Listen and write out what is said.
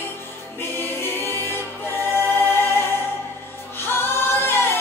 Mi pe.